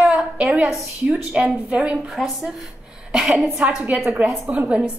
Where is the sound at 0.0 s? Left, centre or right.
Centre.